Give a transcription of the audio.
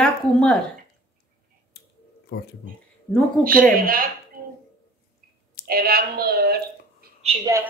Cu măr. Foarte bun. Nu cu cremă. Era măr și de